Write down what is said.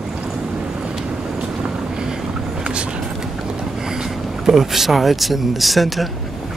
Both sides in the center.